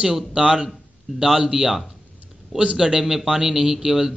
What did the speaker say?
से उतार डाल दिया। उस घड़े में पानी नहीं, केवल।